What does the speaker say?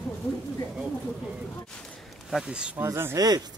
Dat is Spiess.